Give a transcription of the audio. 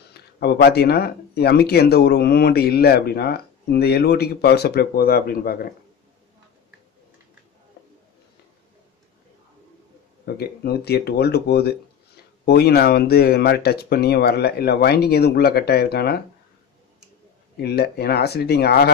அப்போ பார்த்தீங்கன்னா அமைக்க எந்த ஒரு மூமெண்ட்டும் இல்லை அப்படின்னா இந்த எல்ஓடிக்கு பவர் சப்ளை போதா அப்படின்னு பார்க்குறேன். ஓகே, 108 வோல்ட்டு போகுது. போய் நான் வந்து இந்த மாதிரி டச் பண்ணியும் வரல. இல்லை வைண்டிங் எதுவும் உள்ளே கட் ஆகிருக்கானா? இல்லை, ஏன்னா ஆசிலேட்டிங் ஆக.